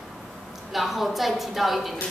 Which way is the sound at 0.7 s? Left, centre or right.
Centre.